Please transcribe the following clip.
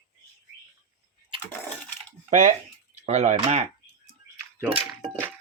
เป๊ะ อร่อยมาก จบ